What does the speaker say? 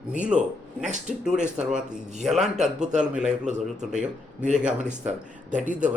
మీలో next 2 days తర్వాత ఎలాంటి అద్భుతాలు మీ లైఫ్లో జరుగుతుంటాయో మీరే గమనిస్తారు. That is the